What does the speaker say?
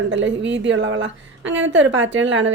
ഉണ്ടല്ലോ, വീതിയുള്ള വള, അങ്ങനത്തെ ഒരു പാറ്റേണിലാണ്.